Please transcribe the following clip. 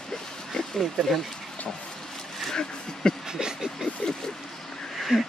នេះទៅនឹង។